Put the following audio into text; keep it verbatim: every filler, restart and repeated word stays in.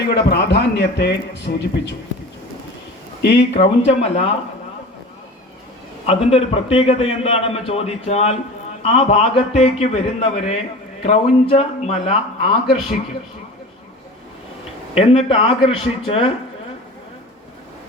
പ്രാധാന്യത്തെ സൂചിപ്പിച്ചു. ഈ ക്രൗഞ്ചമല, അതിന്റെ ഒരു പ്രത്യേകത എന്താണെന്ന് ചോദിച്ചാൽ, ആ ഭാഗത്തേക്ക് വരുന്നവരെ ക്രൗഞ്ചമല ആകർഷിക്കും. എന്നിട്ട് ആകർഷിച്ച്.